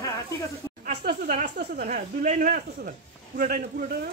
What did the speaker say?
হ্যাঁ ঠিক আছে, আস্তে আস্তে যান, আস্তে আস্তে যান। হ্যাঁ, দুই লাইন হয়ে আস্তে আস্তে যান, পুরোটাই না, পুরোটা না।